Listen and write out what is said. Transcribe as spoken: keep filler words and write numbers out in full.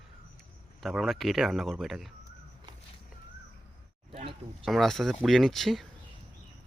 তারপর আমরা কেটে রান্না করবো এটাকে। আমরা আস্তে আস্তে পুড়িয়ে নিচ্ছি।